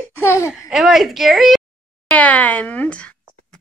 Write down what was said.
Am I scary? And.